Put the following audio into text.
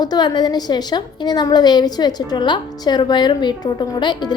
മൂത്ത് വന്നതിന് ശേഷം ഇനി നമ്മൾ വേവിച്ച് വെച്ചിട്ടുള്ള ചെറുപയറും ബീട്രൂട്ടും കൂടെ.